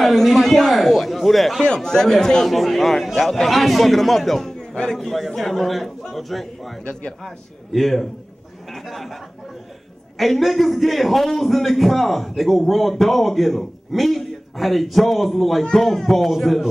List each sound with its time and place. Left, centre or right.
0.0 s a man's voice: centre
1.6 s speech: centre
2.5 s a man's voice: centre
7.7 s a man's voice: centre
10.1 s a man's voice: centre